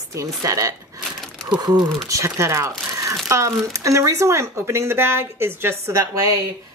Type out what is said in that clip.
Steam said it. Ooh, check that out. And the reason why I'm opening the bag is just so that way